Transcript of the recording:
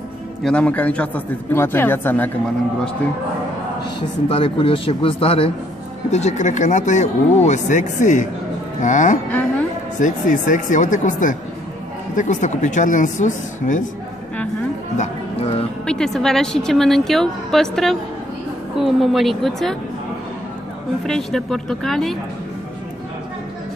Eu n-am mâncat niciodată, asta este prima dată în viața mea când mănânc broaște. Și sunt tare curios ce gust are. Uite ce crăcănată e. Sexy! A? Sexy, sexy. Uite cum stă. Uite cum stă cu picioarele în sus, vezi? Da. Uite să vă arăt și ce mănânc eu. Păstrăv cu momoliguță, un fresh de portocale.